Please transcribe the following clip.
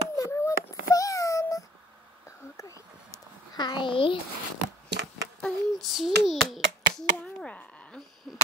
Number one fan. Oh, great. Hi. OMG, Kiara.